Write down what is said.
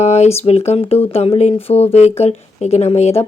Guys, welcome to Tamil Info Vehicle. இன்றைக்கி நம்ம எதை